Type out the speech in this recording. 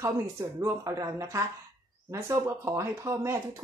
เขามีส่วนร่วมกับเรานะคะ น้าส้มก็ขอให้พ่อแม่ทุก